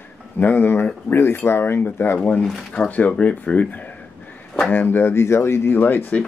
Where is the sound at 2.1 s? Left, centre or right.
Left.